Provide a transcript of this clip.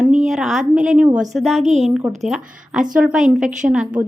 1 year ಆದಮೇಲೆ ನೀವು ಹೊಸದಾಗಿ ಏನು ಕೊಡ್ತೀರಾ ಅದು ಸ್ವಲ್ಪ ಇನ್ಫೆಕ್ಷನ್ ಆಗ್ಬೋದು.